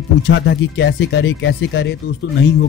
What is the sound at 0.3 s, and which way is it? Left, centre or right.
A man's voice, left.